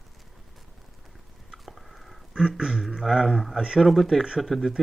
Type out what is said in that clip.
А що робити, якщо ти дитина?